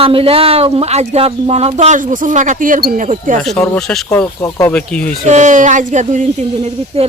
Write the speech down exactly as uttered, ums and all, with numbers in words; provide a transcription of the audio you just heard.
আমি আজকে মনে হয় দশ বছর লাগাতে এর কন্যা করতে আছে। সর্বশেষ ক- ক- কবে কি হয়েছে? এই আজকে দুই দিন তিন দিনের ভিতরে।